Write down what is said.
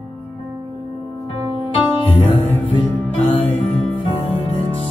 Jeg vil ej være.